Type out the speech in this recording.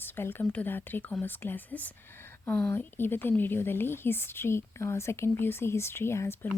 Welcome to Dhaatri Commerce Classes. ಇವತ್ತಿನ ವಿಡಿಯೋದಲ್ಲಿ history, second PUC history as per.